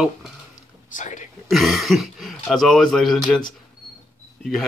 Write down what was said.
Oh, suck a dick. As always, ladies and gents, you